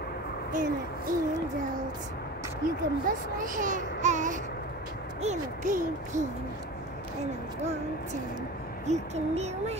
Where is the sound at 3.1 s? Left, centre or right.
Right.